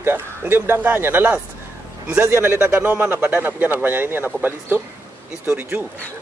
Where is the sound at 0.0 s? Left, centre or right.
Right.